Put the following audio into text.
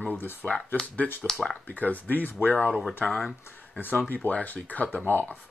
Remove this flap. Just ditch the flap because these wear out over time and some people actually cut them off.